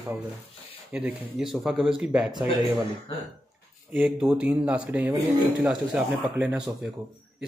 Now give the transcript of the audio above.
ये देखें, ये सोफ़ा कवर्स की बैक साइड है ये वाली। 1 2 3 लास्टिक है ये वाली, चौथी लास्टिक से आपने पकड़ लेना है सोफे को।